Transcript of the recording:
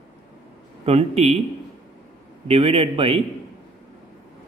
20 divided by.